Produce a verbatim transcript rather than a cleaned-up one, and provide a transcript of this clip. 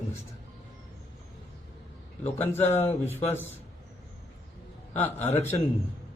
नसतं. लोकांचा विश्वास हा आरक्षण.